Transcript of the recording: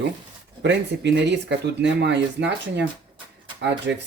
В принципі, нарізка тут не має значення, адже